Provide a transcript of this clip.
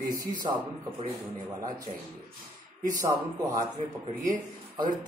देसी साबुन कपड़े धोने वाला चाहिए। इस साबुन को हाथ में पकड़िए, अगर।